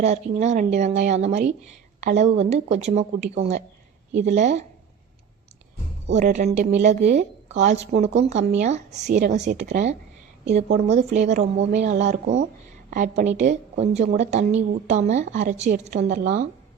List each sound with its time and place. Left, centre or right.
0.0 s a woman's voice: right
6.1 s a woman's voice: right